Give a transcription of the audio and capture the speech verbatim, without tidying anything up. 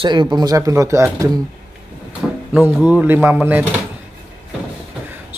Sik, pemirsa, ben rada adem. Nunggu lima menit.